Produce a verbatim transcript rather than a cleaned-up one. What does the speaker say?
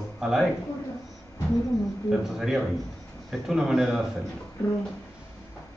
A la x. O sea, esto sería veinte. Esto es una manera de hacerlo.